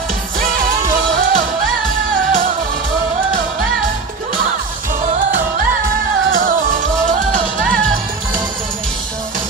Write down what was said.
Sing, oh, oh, oh, oh, come on. Oh, oh, oh, oh, oh.